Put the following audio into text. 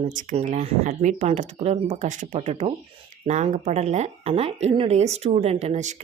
வச்சுக்கோங்களேன். அட்மிட் பண்ணுறதுக்கு கூட ரொம்ப கஷ்டப்பட்டுட்டோம். நாங்கள் படலை, ஆனால் என்னுடைய ஸ்டூடெண்ட்டுன்னு வச்சுக்கோங்க.